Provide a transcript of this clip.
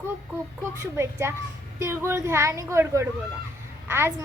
खूप खूप खूप शुभेच्छा. तिळगुळ घ्या आणि गोड गोड बोला. आज.